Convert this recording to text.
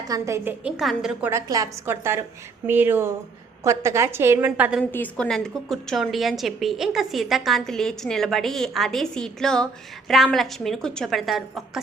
అయితే ఇంకా అందరూ కూడా క్లాప్స్ కొడతారు. మీరు కొత్తగా చైర్మన్ పదవిని తీసుకున్నందుకు కూర్చోండి అని చెప్పి ఇంకా సీతాకాంత్ లేచి నిలబడి అదే సీట్లో రామలక్ష్మిని కూర్చోపెడతారు. ఒక్క.